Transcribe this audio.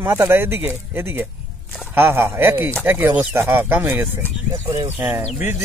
মাথাটা এদিকে এদিকে, হ্যাঁ হ্যাঁ, একই একই অবস্থা। হ্যাঁ, কাম হয়ে গেছে। হ্যাঁ, 20।